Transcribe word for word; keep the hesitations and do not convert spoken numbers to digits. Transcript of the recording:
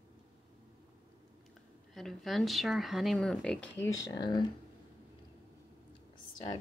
Adventure, honeymoon, vacation. Stag.